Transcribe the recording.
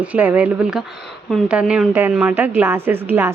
అవైలబుల్గా ఉంటానే ఉంటాయి అన్నమాట. గ్లాసెస్.